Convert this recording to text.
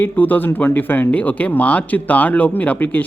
2025 అండి. ఓకే, మార్చి 3 లోపు మీరు అప్లికేషన్.